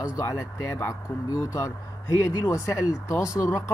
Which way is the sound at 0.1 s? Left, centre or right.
Left.